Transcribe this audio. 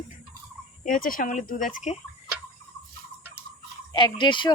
এ হচ্ছে শ্যামলের দুধ আজকে 100-150।